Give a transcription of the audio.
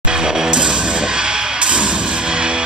(no speech)